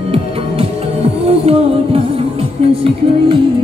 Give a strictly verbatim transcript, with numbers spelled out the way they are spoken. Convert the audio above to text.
不过他，但是可以。